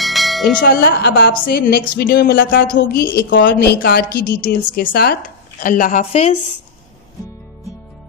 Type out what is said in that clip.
इंशाल्लाह अब आपसे नेक्स्ट वीडियो में मुलाकात होगी एक और नई कार की डिटेल्स के साथ। अल्लाह हाफिज़।